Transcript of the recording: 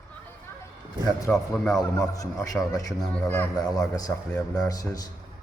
Ətraflı məlumat üçün aşağıdakı nömrələrlə əlaqə saxlaya bilərsiniz.